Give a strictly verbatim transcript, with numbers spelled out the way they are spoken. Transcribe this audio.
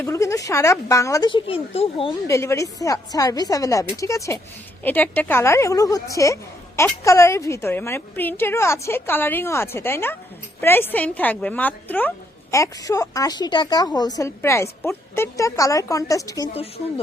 এগুলো কিন্তু সারা বাংলাদেশে কিন্তু home delivery service available, ঠিক আছে? এটা একটা কালার। এগুলো হচ্ছে এক কালারের ভিতরে, মানে প্রিন্টেরও আছে, কালারিংও আছে, তাই না? প্রাইস সেম থাকবে, মাত্র একশো আশি টাকা হোলসেল প্রাইস। প্রত্যেকটা কালার কন্ট্রাস্ট কিন্তু সুন্দর।